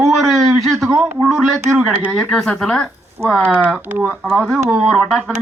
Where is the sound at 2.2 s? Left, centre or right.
Centre.